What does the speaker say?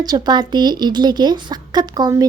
ಚಪಾತಿ, ಇಡ್ಲಿಗೆ ಸಖತ್.